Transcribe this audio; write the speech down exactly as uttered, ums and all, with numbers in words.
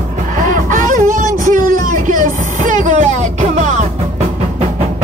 I want you like a cigarette. Come on.